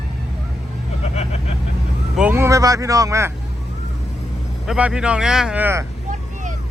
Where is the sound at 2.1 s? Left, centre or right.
Centre.